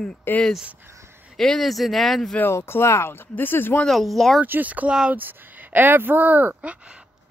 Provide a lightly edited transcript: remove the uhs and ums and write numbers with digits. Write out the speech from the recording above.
It is an anvil cloud. This is one of the largest clouds ever.